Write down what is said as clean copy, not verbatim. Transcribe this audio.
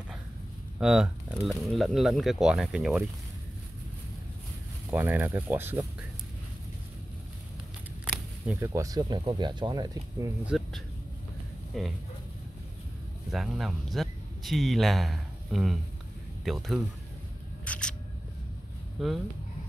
Lẫn cái quả này phải nhổ đi. Quả này là cái quả xước. Nhưng cái quả xước này có vẻ chó lại thích dứt. Dáng nằm rất chi là tiểu thư.